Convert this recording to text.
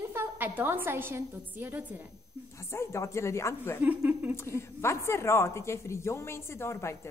info@dansation.co.za. Daar sê, daar het julle die antwoord. Watse raad het jy vir die jong mense daar buite?